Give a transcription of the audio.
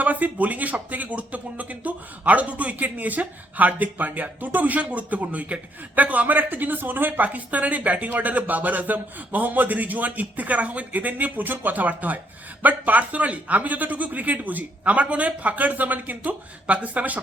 পাশাপাশি বোলিং এ সব থেকে গুরুত্বপূর্ণ কিন্তু আরো দুটো উইকেট নিয়েছে হার্দিক পান্ডিয়া, দুটো ভীষণ গুরুত্বপূর্ণ উইকেট। দেখো, আমার একটা জিনিস মনে হয় পাকিস্তানের এই ব্যাটিং অর্ডারে বাবর আজম, মোহাম্মদ রিজওয়ান, ইফতিখার আহমেদ এদের নিয়ে প্রচুর কথাবার্তা হয়, বাট পার্সোনালি আমি যতটুকু ক্রিকেট বুঝি আমার মনে হয় ফাকার জামান কিন্তু পাকিস্তানের